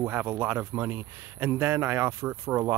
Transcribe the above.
have a lot of money, and then I offer it for a lot.